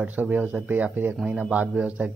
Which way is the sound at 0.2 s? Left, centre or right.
Right.